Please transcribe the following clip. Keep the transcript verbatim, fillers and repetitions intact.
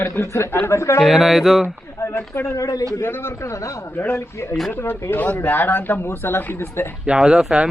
ಏನ ಇದು? ಬೇಡ ಅಂತ ಮೂರ್ ಸಲ ತಿನ್ನಿಸ್ದೆ. ಯಾವ್ದೋ ಫ್ಯಾಮಿಲಿ.